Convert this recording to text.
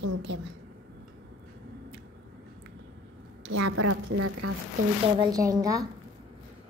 Table, यहाँ पर अपना क्राफ्टिंग टेबल जाएगा।